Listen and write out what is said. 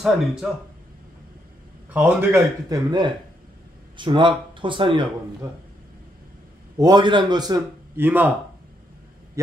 토산이죠. 가운데가 있기 때문에 중학토산이라고 합니다. 오악이란 것은 이마,